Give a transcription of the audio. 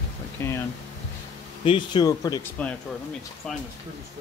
If I can. These two are pretty explanatory. Let me find the screws.